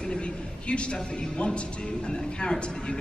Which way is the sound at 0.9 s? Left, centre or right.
Centre.